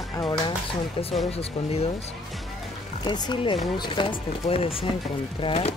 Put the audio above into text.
Ahora son tesoros escondidos que si le buscas te puedes encontrar.